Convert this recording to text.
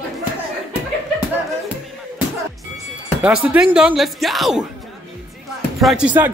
That's the ding dong, let's go. Practice that.